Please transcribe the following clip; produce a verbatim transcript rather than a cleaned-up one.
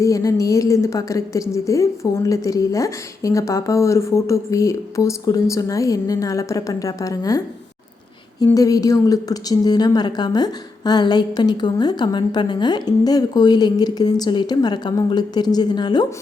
ஏன்னா நேர்லேருந்து பார்க்குறதுக்கு தெரிஞ்சுது, ஃபோனில் தெரியல. எங்கள் பாப்பா ஒரு ஃபோட்டோக்கு வீ போஸ்ட் கொடுன்னு சொன்னால் என்னென்ன அலப்பறை பண்ணுறா பாருங்கள். இந்த வீடியோ உங்களுக்கு பிடிச்சிருந்ததுன்னா மறக்காமல் லைக் பண்ணிக்கோங்க, கமெண்ட் பண்ணுங்கள். இந்த கோயில் எங்கே இருக்குதுன்னு சொல்லிட்டு மறக்காமல் உங்களுக்கு தெரிஞ்சதுனாலும்.